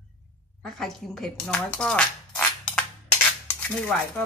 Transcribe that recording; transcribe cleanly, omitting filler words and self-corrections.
ถ้าใครกินเผ็ดน้อยก็ ไม่ไหวก็